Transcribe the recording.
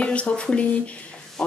Years, hopefully.